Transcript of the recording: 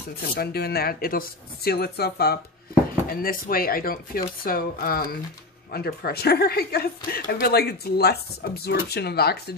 Since I'm done doing that, it'll seal itself up. And this way I don't feel so under pressure, I guess. I feel like it's less absorption of oxygen.